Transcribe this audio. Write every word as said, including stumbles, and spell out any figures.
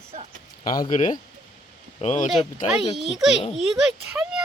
아, 그래? 어, 어차피 따야 될 아니 이걸 거구나. 이걸 차면.